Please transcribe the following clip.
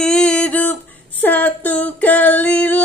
Hidup satu kali.